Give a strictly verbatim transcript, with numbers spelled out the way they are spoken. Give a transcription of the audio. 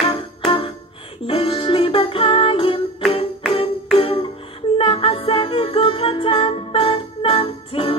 יש לי ברכיים, טין טין טין, נעשה עיגול קטן ונמתין.